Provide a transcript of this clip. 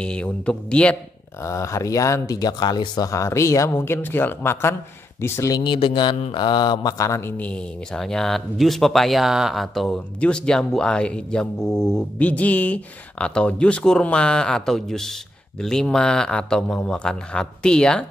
Untuk diet harian 3 kali sehari ya, mungkin makan diselingi dengan makanan ini, misalnya jus pepaya atau jus jambu biji atau jus kurma atau jus delima atau memakan hati ya.